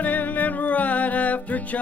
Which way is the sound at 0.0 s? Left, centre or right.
Left.